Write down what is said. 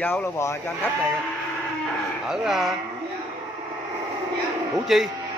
Giao lô bò cho anh khách này ở Củ Chi.